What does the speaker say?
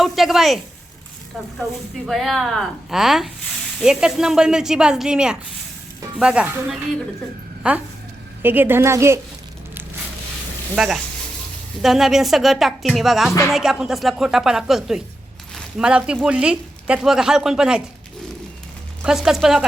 उठते का बाय? कस का उठती बया. हा, एकच नंबर मिरची भाजली म्या बघा. धना घे इकडे चल. हा, हे घे धना घे. बघा, धना बिना सगळं टाकते मी बघा. असं नाही की आपण तसला खोटापणा करतोय. मला ती बोलली त्यात बघा हळकून पण आहेत, खसखस पण हो का.